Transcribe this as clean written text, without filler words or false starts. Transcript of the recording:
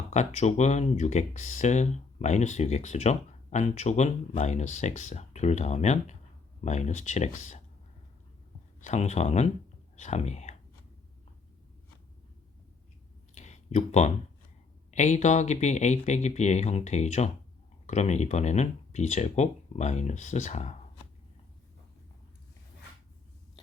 바깥쪽은 6x 마이너스 6x죠. 안쪽은 마이너스 x. 둘 더하면 마이너스 7x. 상수항은 3이에요. 6번 a 더하기 b, a 빼기 b의 형태이죠. 그러면 이번에는 b제곱 마이너스 4.